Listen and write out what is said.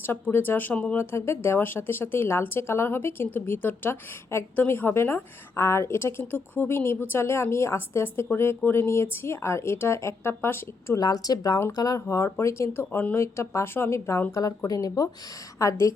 পুড়ে যাওয়ার সম্ভাবনা থাকবে। দেওয়ার সাথে সাথেই লালচে কালার হবে, কিন্তু ভিতরটা একদমই হবে না। আর এটা কিন্তু খুবই নিবু চালে আমি আস্তে আস্তে করে করে নিয়েছি। আর এটা একটা পাশ একটু লালচে ব্রাউন কালার হওয়ার পরে কিন্তু অন্য একটা পাশও আমি ব্রাউন কালার করে নেব। আর